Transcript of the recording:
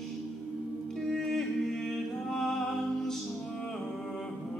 Did answer.